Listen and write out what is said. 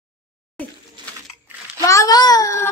बाबा।